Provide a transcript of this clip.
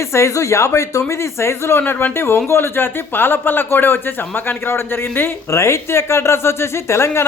Size 59 సైజులో ఉన్నటువంటి ఒంగోలు జాతి పాలపల్ల కోడే వచ్చేసి అమ్మకానికి రావడం జరిగింది. రైతు యొక్క అడ్రస్ వచ్చేసి తెలంగాణ.